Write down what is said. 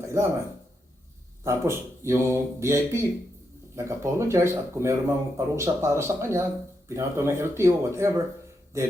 Kailangan. Tapos yung VIP nag-apologize at kung meron mang parusa para sa kanya, pinato ng LTO, whatever, then.